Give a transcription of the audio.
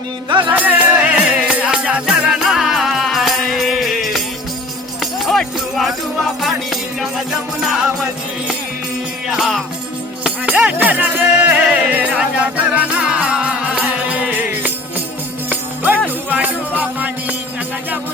धरा रे राजा धरना. ओ डुवा डुवा पाणी गंगा जमुनावती. अरे धरा रे राजा धरना. ओ डुवा डुवा पाणी गंगा.